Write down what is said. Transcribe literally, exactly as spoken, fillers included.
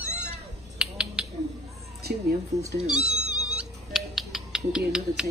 Two in the unforced errors will be another take.